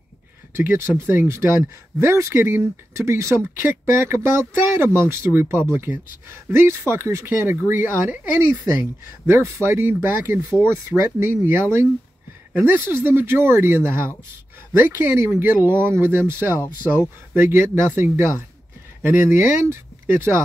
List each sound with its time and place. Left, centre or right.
0.7 s speech: right